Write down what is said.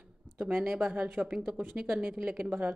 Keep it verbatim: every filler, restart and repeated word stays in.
तो मैंने बहरहाल शॉपिंग तो कुछ नहीं करनी थी, लेकिन बहरहाल।